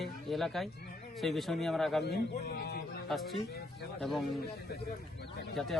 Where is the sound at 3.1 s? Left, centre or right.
Centre.